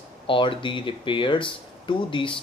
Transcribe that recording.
or the repairs to the